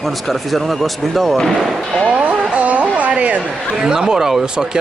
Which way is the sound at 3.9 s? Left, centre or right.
Centre.